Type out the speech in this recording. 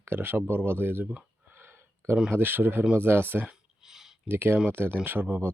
সব বরবাদ হয়ে যাব। কারণ হাদিস শরীফের মাঝে আছে যে কেয়ামতের দিন সর্বপ্রথম।